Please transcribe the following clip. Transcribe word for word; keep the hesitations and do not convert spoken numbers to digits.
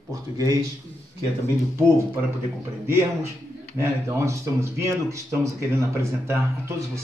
Português, que é também do povo, para poder compreendermos, né, de onde estamos vindo, o que estamos querendo apresentar a todos vocês.